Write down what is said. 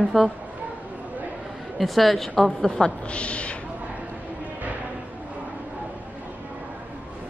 For? In search of the fudge.